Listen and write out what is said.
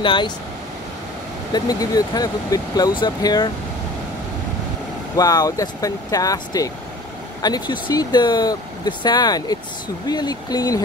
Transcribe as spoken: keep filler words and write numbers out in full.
Nice. Let me give you a kind of a bit close up here. Wow, that's fantastic. And if you see the, the sand, it's really clean here.